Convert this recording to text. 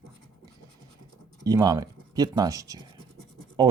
I mamy 15,